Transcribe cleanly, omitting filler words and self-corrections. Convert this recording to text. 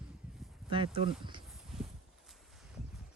ใต้ต้น